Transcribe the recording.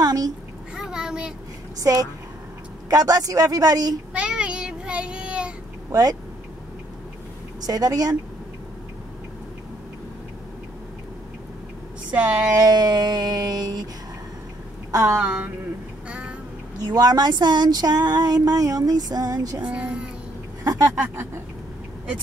Mommy. Hi, Mommy. Say, God bless you, everybody. Bye, everybody. What? Say that again. Say, you are my sunshine, my only sunshine. It's